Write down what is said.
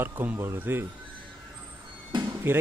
பார்க்கும் பொழுது.